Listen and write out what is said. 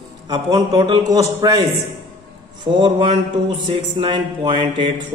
Upon total cost price 41269.84।